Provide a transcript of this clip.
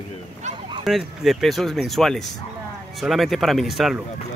De pesos mensuales, solamente para administrarlo.